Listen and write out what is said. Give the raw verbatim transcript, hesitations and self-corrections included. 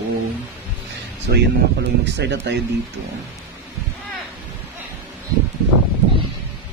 So ayun mga kalungin, mag-start na tayo dito.